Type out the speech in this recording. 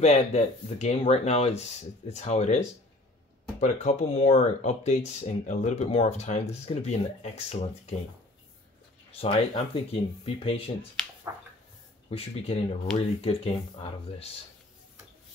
Bad that the game right now is it's how it is, but a couple more updates and a little bit more of time, this is going to be an excellent game. So I'm thinking, be patient. We should be getting a really good game out of this.